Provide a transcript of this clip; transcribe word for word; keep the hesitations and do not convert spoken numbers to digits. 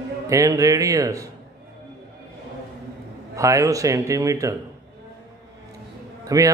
And radius five centimeter. अभी।